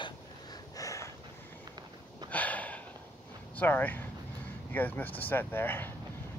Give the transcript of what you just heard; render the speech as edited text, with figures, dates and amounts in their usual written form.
Sorry, you guys missed a set there.